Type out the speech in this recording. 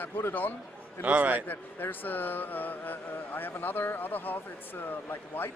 I put it on, it looks like that. There's I have another other half. It's like white.